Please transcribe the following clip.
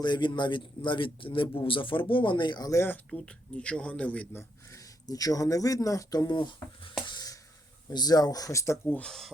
Він навіть не був зафарбований, але тут нічого не видно. Нічого не видно, тому взяв ось таку.